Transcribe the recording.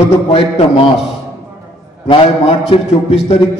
গত কয়েকটা মাস, প্রায় মার্চের 24 তারিখ।